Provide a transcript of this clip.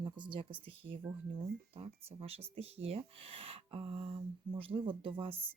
Зодіака стихії вогню, так, це ваша стихія. Можливо, до вас.